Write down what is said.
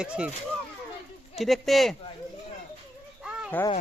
দেখছি। কি দেখতে? হ্যাঁ।